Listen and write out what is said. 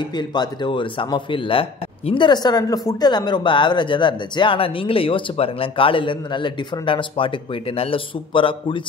IPL பார்த்துட்டு ஒரு செம ஃபீல்ல. இந்த ரெஸ்டாரண்ட்டில் ஃபுட் எல்லாமே ரொம்ப ஆவரேஜாக தான் இருந்துச்சு. ஆனால் நீங்களே யோசிச்சு பாருங்களேன், காலையிலேருந்து நல்ல டிஃப்ரெண்ட்டான ஸ்பாட்டுக்கு போயிட்டு நல்ல சூப்பராக குளிச்சு.